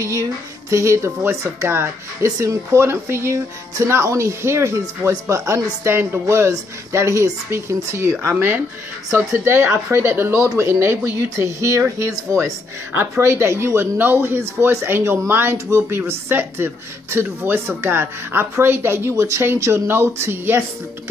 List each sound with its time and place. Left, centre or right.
0.0 s speech: right